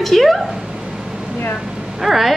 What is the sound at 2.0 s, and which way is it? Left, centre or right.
Speech, centre.